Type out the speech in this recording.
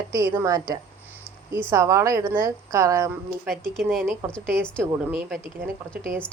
ചെയ്ത് മാറ്റാം. ഈ സവാള ഇടുന്ന പറ്റിക്കുന്നതിന് കുറച്ച് ടേസ്റ്റ് കൂടും. മീൻ പറ്റിക്കുന്നതിന് കുറച്ച് ടേസ്റ്റ്.